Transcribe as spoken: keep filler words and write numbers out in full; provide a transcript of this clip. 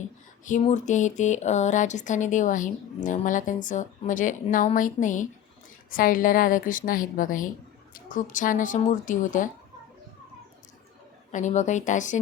ही मूर्ती आहे ते राजस्थानी देव आहे. मला त्यांचं म्हणजे नाव माहीत नाही. साईडला राधाकृष्ण आहेत बघा. हे खूप छान अशा मूर्ती होत्या. आणि बघा इथं आज.